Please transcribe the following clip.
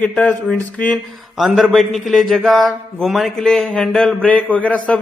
Indicators, windscreen, अंदर बैठने के लिए जगह, घुमाने के लिए हैंडल, ब्रेक वगैरह सब।